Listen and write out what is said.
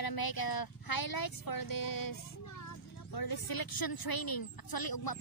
Gonna make a highlights for this selection training. Actually, ugma.